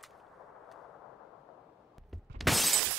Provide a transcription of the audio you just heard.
(no speech)